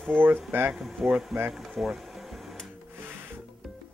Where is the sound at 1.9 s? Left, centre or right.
Centre.